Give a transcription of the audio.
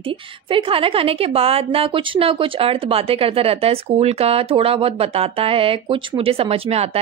थी। फिर खाना खाने के बाद ना कुछ ना कुछ अर्थ बातें करता रहता है, स्कूल का थोड़ा बहुत बताता है, कुछ मुझे समझ में आता है।